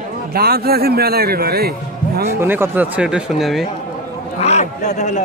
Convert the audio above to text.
দাম তো আছে মেলা রে ভাই। শুনে কত যাচ্ছে এটা শুনি আমি।